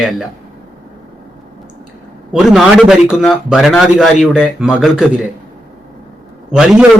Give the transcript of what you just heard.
അല്ല. ഒരു നാട് ഭരിക്കുന്ന ഭരണാധികാരിയുടെ മകൾക്കെതിരെ വലിയ ഒരു